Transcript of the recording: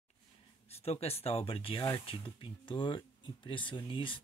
Estou com esta obra de arte do pintor impressionista.